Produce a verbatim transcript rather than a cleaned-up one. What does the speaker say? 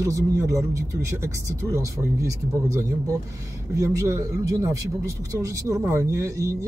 Zrozumienia dla ludzi, którzy się ekscytują swoim wiejskim pochodzeniem, bo wiem, że ludzie na wsi po prostu chcą żyć normalnie i nie